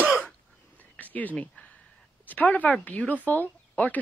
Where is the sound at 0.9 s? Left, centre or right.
Left.